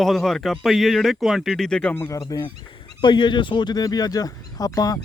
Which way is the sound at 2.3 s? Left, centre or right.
Left.